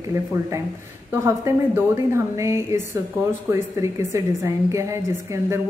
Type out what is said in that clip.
के लिए full time. तो हफ्ते में 2 दिन हमने इस कोर्स को इस तरीके से डिज़ाइन किया है जिसके अंदर।